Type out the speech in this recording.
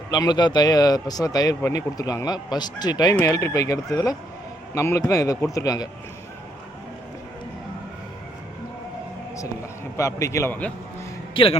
நம்மளுக்காக ஸ்பெஷலாக தயார் பண்ணி கொடுத்துருக்காங்களா. First time electric bike எடுத்ததில் நம்மளுக்கு தான் இதை கொடுத்துருக்காங்க. சரிங்களா? இப்போ அப்படி கீழே வாங்க. கீழே.